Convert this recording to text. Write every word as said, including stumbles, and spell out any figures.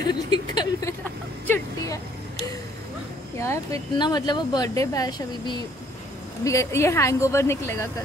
ली, कल मेरा छुट्टी है यार। इतना मतलब वो बर्थडे बैश अभी भी, अभी ये हैंगओवर निकलेगा कल।